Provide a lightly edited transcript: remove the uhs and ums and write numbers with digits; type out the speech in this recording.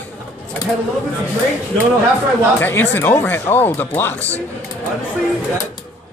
I've had a little bit to drink. No, after I lost. That instant overhead. Oh, the blocks. Honestly, that.